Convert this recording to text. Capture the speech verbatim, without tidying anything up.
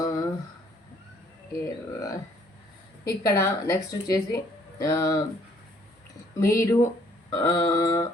ఇక్కడ నెక్స్ట్ వచ్చేసి మీరు.